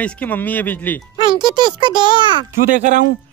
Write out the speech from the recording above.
इसकी मम्मी है बिजली। अंकित तो इसको दे आ। क्यों देख रहा हूँ?